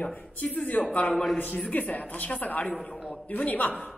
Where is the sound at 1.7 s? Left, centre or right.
Left.